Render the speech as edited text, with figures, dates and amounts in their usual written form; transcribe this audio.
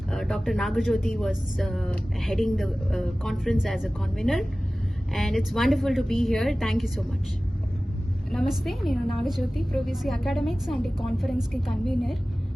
Dr. Nagajyoti was heading the conference as a convener, and it's wonderful to be here. Thank you so much. నమస్తే, నేను Nagajyothi, ప్రొవిసి academics and కాన్ఫరెన్స్కి convener.